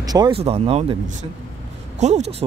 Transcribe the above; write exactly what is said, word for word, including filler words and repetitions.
조회수도 안 나오는데 무슨 구독자 수.